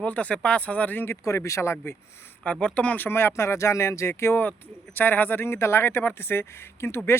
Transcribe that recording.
বলতেছে 5000 রিঙ্গিত করে ভিসা লাগবে। আর বর্তমান সময়ে আপনারা জানেন যে কেউ 4000 রিঙ্গিত লাগাইতে পারতেছে, কিন্তু বেশি।